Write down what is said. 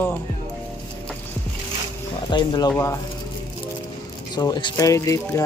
Kuha tayong dalawa. So, expiry date, guys.